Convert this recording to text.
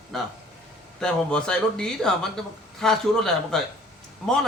นะ แต่ผมบ่ใส่รสดีนะ มันถ้าชูรสแล้วมันก็เหมาะ